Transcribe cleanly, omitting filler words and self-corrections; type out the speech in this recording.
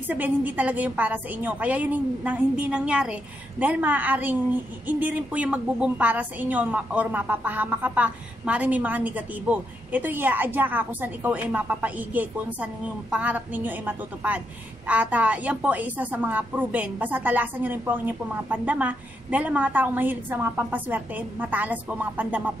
Sabihin, hindi talaga yung para sa inyo. Kaya yun hindi nangyari dahil maaaring hindi rin po yung magbuboom para sa inyo or mapapahama ka pa, maaaring may mga negatibo. Ito iaadya ka kung saan ikaw ay mapapaigi, kung saan yung pangarap ninyo ay matutupad. At yan po ay isa sa mga proven. Basta talasan nyo rin po ang inyong po mga pandama dahil ang mga taong mahilig sa mga pampaswerte, matalas po mga pandama po.